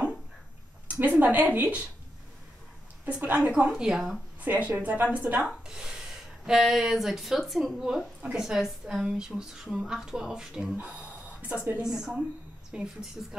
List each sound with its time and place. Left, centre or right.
0.8 s a sound: right
1.2 s a woman's voice: right
3.1 s a woman's voice: centre
4.4 s a woman's voice: right
10.8 s speech: right
11.8 s a woman's voice: centre